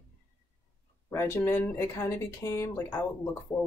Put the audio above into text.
regimen it kind of became. Like I would look forward.